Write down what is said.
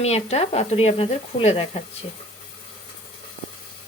আমি একটা পাতুরি আপনাদের খুলে দেখাচ্ছি।